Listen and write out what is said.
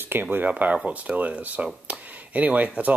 Can't believe how powerful it still is. So anyway, that's all.